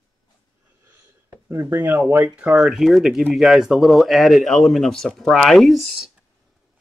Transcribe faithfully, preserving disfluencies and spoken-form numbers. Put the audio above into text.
Let me bring in a white card here to give you guys the little added element of surprise.